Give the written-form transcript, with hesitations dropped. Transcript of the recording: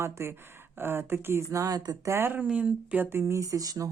Такий, знаєте, термін п'ятимісячного.